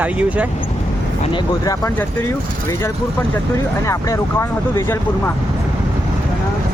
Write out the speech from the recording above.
આવી ગયું છે અને ગોધરા પણ જતું રહ્યું, વેજલપુર પણ જતું રહ્યું અને આપણે રોકાવાનું હતું વેજલપુરમાં. પણ.